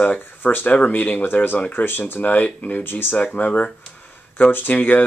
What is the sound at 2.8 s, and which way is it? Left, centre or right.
Speech, left.